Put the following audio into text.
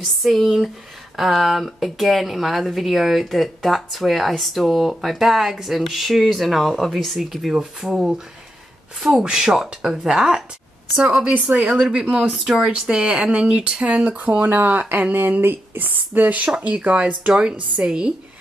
Seen again in my other video that that's where I store my bags and shoes, and I'll obviously give you a full shot of that. So obviously a little bit more storage there, and then you turn the corner, and then the shot you guys don't see.